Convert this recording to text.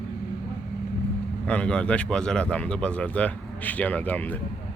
Hani qardaş bazar adamıdır, bazarda işləyən adamdır.